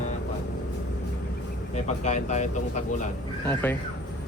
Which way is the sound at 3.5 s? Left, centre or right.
Centre.